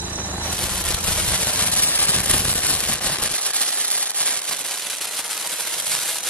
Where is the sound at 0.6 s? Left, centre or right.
Centre.